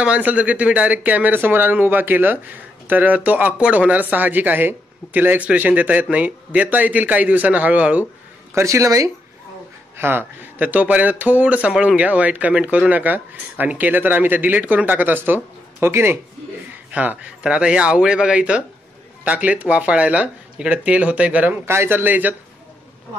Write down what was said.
माणसाला जर की तुम्ही डायरेक्ट कॅमेऱ्यासमोर आणून उभा केलं तर तो ऑकवर्ड होणार, साहजिक आहे. तिला एक्सप्रेशन देता येत नाही. देता येतील काही दिवसांना हळूहळू. करशील ना बाई? हां, तर तोपर्यंत थोडं सांभाळून घ्या, वाईट कमेंट करू नका आणि केलं तर आम्ही ते डिलीट करून टाकत असतो, हो की नाही? हां, तर आता हे आवळे बघा इथं टाकलेत वाफाळायला. इकडे तेल होतंय गरम. काय चाललंय याच्यात?